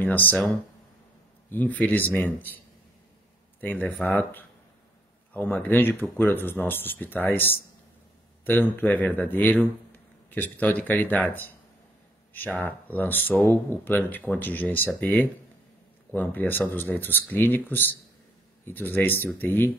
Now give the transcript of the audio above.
Contaminação, infelizmente, tem levado a uma grande procura dos nossos hospitais. Tanto é verdadeiro que o Hospital de Caridade já lançou o plano de contingência B, com a ampliação dos leitos clínicos e dos leitos de UTI.